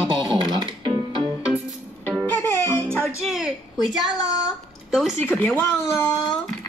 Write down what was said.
包好了。佩佩、乔治，回家喽，东西可别忘了。